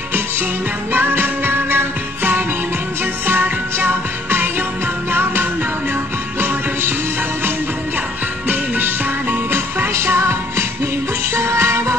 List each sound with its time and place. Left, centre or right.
0.9 s music: right
8.5 s music: right
9.9 s music: right
11.3 s music: right